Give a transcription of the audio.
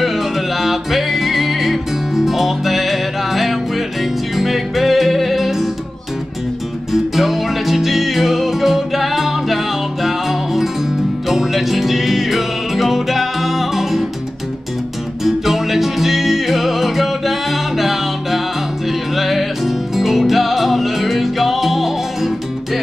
Alive, babe. On that I am willing to make bets. Don't let your deal go down, down, down. Don't let your deal go down. Don't let your deal go down, down, down till your last gold dollar is gone. Yeah.